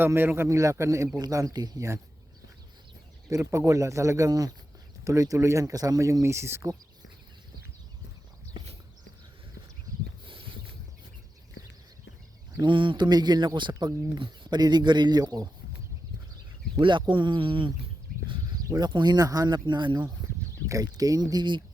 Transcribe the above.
Meron kaming lakad na importante, yan. Pero pag wala, talagang tuloy-tuloy yan kasama yung misis ko. Nung tumigil na ako sa paninigarilyo ko, wala akong hinahanap na ano, kahit candy.